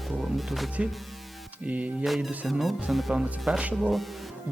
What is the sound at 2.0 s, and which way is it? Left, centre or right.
Music, centre.